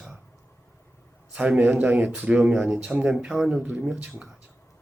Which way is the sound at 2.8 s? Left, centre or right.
Right.